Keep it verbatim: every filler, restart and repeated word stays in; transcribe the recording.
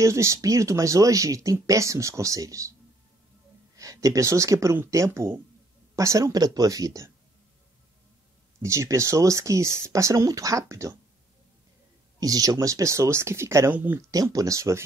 Do Espírito, mas hoje tem péssimos conselhos. Tem pessoas que por um tempo passarão pela tua vida. Existem pessoas que passarão muito rápido. Existem algumas pessoas que ficarão algum tempo na sua vida.